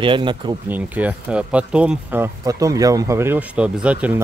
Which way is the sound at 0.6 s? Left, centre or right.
Centre.